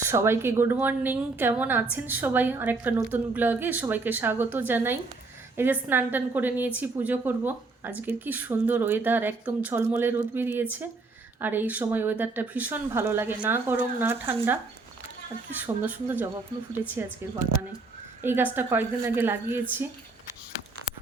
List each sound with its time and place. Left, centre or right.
0.0 s a woman's voice: centre
15.6 s a woman's voice: centre
18.2 s a woman's voice: centre